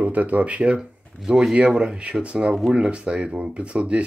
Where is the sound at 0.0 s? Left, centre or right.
Right.